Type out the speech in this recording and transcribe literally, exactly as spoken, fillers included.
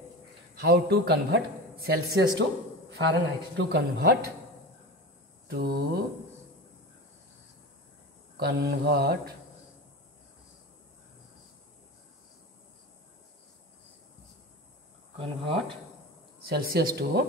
How to convert Celsius to Fahrenheit? To convert to convert convert Celsius to.